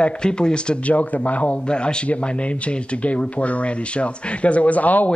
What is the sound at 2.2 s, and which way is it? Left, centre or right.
Speech, left.